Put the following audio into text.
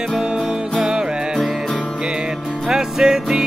Devils are at it again. I said the